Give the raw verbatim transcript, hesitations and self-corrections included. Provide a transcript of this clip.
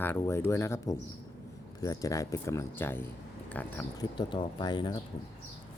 ารวยด้วยนะครับผม เพื่อจะได้เป็นกำลังใจในการทำคลิปต่อๆไปนะครับผม